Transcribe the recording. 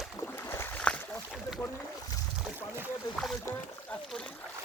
কষ্টতে করি, এই পানিতে বেশি বেশি কাজ করি।